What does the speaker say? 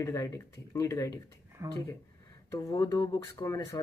NEET guide एक थी। हाँ। ठीक है, तो वो दो बुक्स को मैंने सॉल्व।